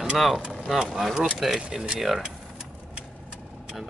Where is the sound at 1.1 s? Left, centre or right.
Centre.